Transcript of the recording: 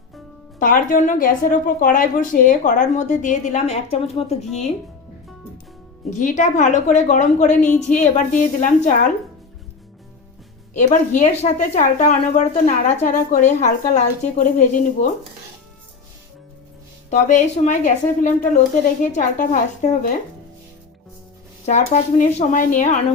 তার জন্য গ্যাসের ওপর কড়াই বসিয়ে কড়ার মধ্যে দিয়ে দিলাম 1 চামচ মতো ঘি। ঘিটা ভালো করে গরম করে নিয়েছি। এবার দিয়ে দিলাম চাল। এবার ঘিয়ের সাথে চালটা অনবরত নাড়াচাড়া করে হালকা লালচে করে ভেজে নিব। তবে এই সময় গ্যাসের ফ্লেমটা লোতে রেখে চালটা ভাজতে হবে। 4-5 মিনিট সময় নিয়ে।